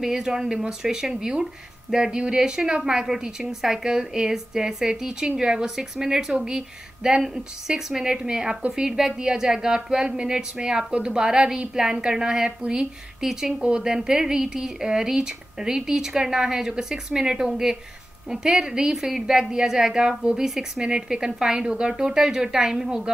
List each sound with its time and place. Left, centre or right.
0.0 s a woman's voice: centre